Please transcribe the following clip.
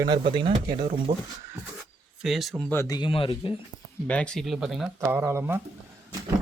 Wagon R பார்த்தீங்கன்னா இடம் ரொம்ப ஸ்பேஸ் ரொம்ப அதிகமாக இருக்குது. பேக் சீட்டில் பார்த்தீங்கன்னா தாராளமாக.